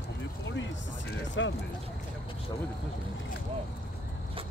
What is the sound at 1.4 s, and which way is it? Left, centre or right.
Speech, left.